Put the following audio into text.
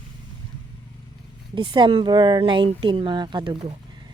December 19, mga kadugo.